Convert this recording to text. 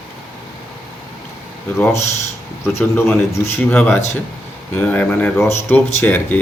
রস প্রচণ্ড মানে জুসি ভাব আছে, মানে রস টপছে আর কি।